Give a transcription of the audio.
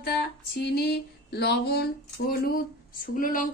চিনি, লবণ, হলুদ, শুকনো লঙ্কা।